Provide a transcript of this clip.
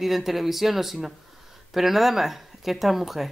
En televisión o si no. Pero nada más que esta mujer.